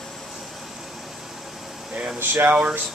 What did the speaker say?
And the showers.